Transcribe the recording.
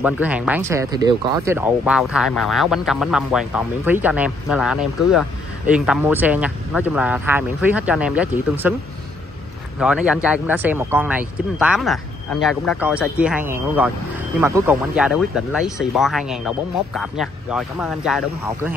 Bên cửa hàng bán xe thì đều có chế độ bao thay màu áo, bánh căm bánh mâm hoàn toàn miễn phí cho anh em, nên là anh em cứ yên tâm mua xe nha. Nói chung là thay miễn phí hết cho anh em, giá trị tương xứng. Rồi nãy giờ anh trai cũng đã xem một con này 98 nè, anh trai cũng đã coi xe chia 2000 luôn rồi, nhưng mà cuối cùng anh trai đã quyết định lấy xì bo 2000 đầu 41 cặp nha. Rồi cảm ơn anh trai đã ủng hộ cửa hàng.